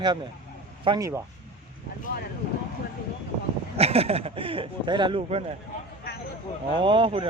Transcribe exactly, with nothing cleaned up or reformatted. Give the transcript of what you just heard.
ครับเนี่ยฟังนี่บ่ ใช่ละลูกเพื่อนน่ะ อ๋อคุณ